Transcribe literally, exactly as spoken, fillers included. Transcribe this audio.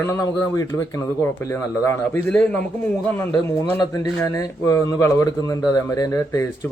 ഒരെണ്ണം നമുക്ക് വീട്ടിൽ വെക്കുന്നത് കുഴപ്പമില്ല, നല്ലതാണ്. അപ്പോൾ ഇതിൽ നമുക്ക് മൂന്നെണ്ണം ഉണ്ട്. മൂന്നെണ്ണത്തിന്റെ ഞാൻ ഒന്ന് വിളവെടുക്കുന്നുണ്ട്. അതേമാതിരി അതിന്റെ ടേസ്റ്റ്.